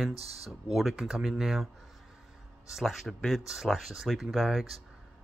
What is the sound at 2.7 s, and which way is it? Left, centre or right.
Speech, centre.